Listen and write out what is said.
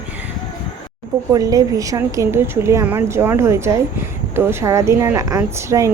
Shampoo করলে ভীষণ কিন্তু চুলে আমার জট হয়ে যায়, তো সারাদিন আর আঁচড়াই।